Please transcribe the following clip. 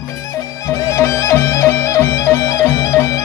(no speech)